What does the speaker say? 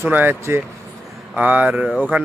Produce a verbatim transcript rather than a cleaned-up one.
শোনা যাচ্ছে। আর ওখানে।